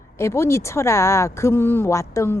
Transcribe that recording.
에보니 철화 금 왔던.